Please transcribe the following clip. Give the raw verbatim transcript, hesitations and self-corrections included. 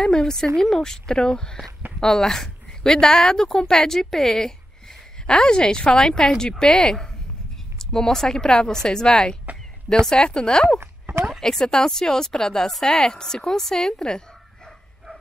Ai, mas você nem mostrou. Olha lá. Cuidado com o pé de ipê. Ah, gente, falar em pé de ipê, vou mostrar aqui pra vocês, vai. Deu certo, não? É que você tá ansioso pra dar certo? Se concentra.